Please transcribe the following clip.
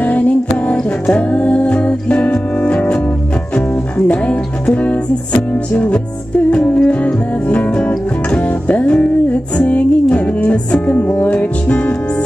Shining bright above you. Night breezes seem to whisper, I love you. Birds singing in the sycamore trees.